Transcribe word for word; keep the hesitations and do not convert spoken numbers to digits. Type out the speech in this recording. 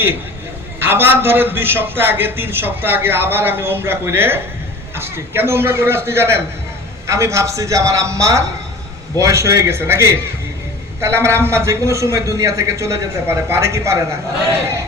আবার ধরেন দুই সপ্তাহ আগে, তিন সপ্তাহ আগে আবার আমি ওমরা করে আসছি। কেন ওমরা করে আসছি জানেন? আমি ভাবছি যে আমার আম্মার বয়স হয়ে গেছে নাকি, তাহলে আমার আম্মা যে কোনো সময় দুনিয়া থেকে চলে যেতে পারে, পারে কি পারে না?